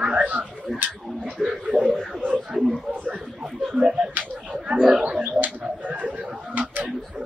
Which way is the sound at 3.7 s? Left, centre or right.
Right.